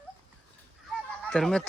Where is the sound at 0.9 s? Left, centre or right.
Centre.